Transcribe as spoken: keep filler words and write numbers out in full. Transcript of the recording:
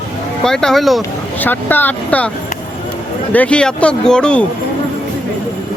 কয়টা হইলো? সাতটা, আটটা। দেখি এত গরু।